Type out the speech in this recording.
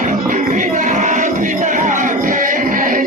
Sitaram Sitaram.